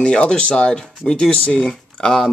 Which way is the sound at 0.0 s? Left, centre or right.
Centre.